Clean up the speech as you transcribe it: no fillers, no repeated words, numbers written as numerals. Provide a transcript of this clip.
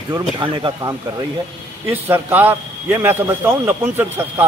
जुर्म ढाने का काम कर रही है। इस सरकार, ये मैं समझता हूँ नपुंसक सरकार।